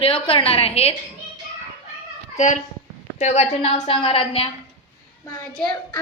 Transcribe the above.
प्रयोग करणार आहेत. चल, प्रयोगाचे नाव सांग आराधन्या. माझे.